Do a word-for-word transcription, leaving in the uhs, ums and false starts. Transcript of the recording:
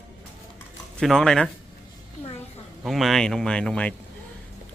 ชื่อน้องอะไรนะ ไม่ค่ะ น้องไม้น้องไม้น้องไม้